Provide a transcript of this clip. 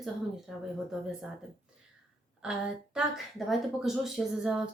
Цього мені треба його дов'язати. Так, давайте покажу, що я зв'язала.